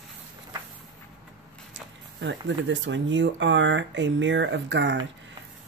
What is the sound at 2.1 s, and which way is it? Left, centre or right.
Speech, right.